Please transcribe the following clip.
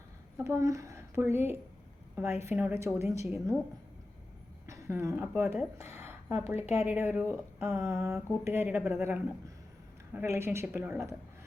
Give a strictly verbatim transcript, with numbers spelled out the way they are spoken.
അപ്പം പുള്ളി വൈഫിനോട് ചോദ്യം ചെയ്യുന്നു. അപ്പോൾ അത് പുള്ളിക്കാരിയുടെ ഒരു കൂട്ടുകാരിയുടെ ബ്രദറാണ് റിലേഷൻഷിപ്പിലുള്ളത്.